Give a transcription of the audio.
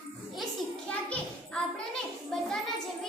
એ શીખ્યા કે આપણને બધાના જેવી.